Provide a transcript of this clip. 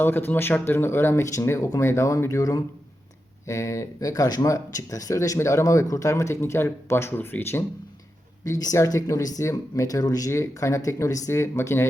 Sınava katılma şartlarını öğrenmek için de okumaya devam ediyorum. Ve karşıma çıktı. Sözleşmeli arama ve kurtarma tekniker başvurusu için bilgisayar teknolojisi, meteoroloji, kaynak teknolojisi, makine.